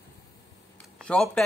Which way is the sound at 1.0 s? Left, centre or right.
Centre.